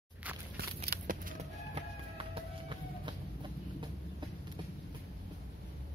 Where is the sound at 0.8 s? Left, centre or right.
Right.